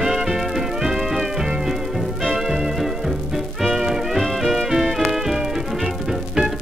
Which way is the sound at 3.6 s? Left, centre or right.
Centre.